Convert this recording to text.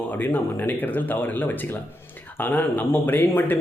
அப்படின்னு நம்ம நினைக்கிறதுல தவறு இல்லை, வச்சுக்கலாம். ஆனால் நம்ம பிரெயின் மட்டுமே.